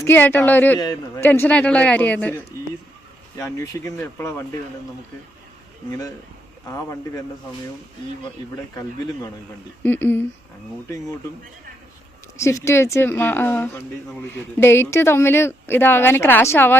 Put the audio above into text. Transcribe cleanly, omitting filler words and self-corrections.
ആയിട്ടുള്ള ഒരു ടെൻഷനായിട്ടുള്ള കാര്യമായിരുന്നു. ഈ അന്വേഷിക്കുന്ന എപ്പോഴാ വണ്ടി വേണ്ടത് നമുക്ക് ഇങ്ങനെ ആ വണ്ടി വരേണ്ട സമയവും ഇവിടെ കൽബിലും വേണം ഈ വണ്ടി. അങ്ങോട്ടും ഇങ്ങോട്ടും ഷിഫ്റ്റ് വെച്ച് വണ്ടി നമ്മൾ ഡേറ്റ് തമ്മിൽ ഇതാകാൻ ക്രാഷ്.